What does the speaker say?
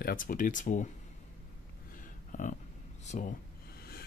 R2-D2. Ja, so.